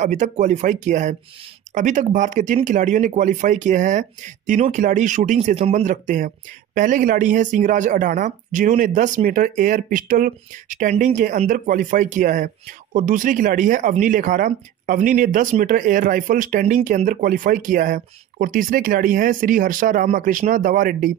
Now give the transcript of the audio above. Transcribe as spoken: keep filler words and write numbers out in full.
अभी तक क्वालिफाई किया है। अभी तक भारत के तीन खिलाड़ियों ने क्वालिफाई किया है। तीनों खिलाड़ी शूटिंग से संबंध रखते हैं। पहले खिलाड़ी हैं सिंहराज अडाना, जिन्होंने दस metre air pistol standing के अंदर क्वालिफाई किया है। और दूसरी खिलाड़ी है अवनी लेखारा, अवनी ने दस metre air rifle standing के अंदर क्वालिफाई किया है। और तीसरे खिलाड़ी हैं श्री हर्षा रामाकृष्णा दवा रेड्डी।